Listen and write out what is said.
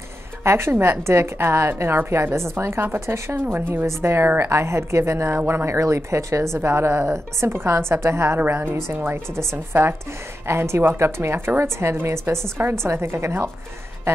I actually met Dick at an RPI business plan competition. When he was there, I had given one of my early pitches about a simple concept I had around using light to disinfect, and he walked up to me afterwards, handed me his business card, and said, "I think I can help."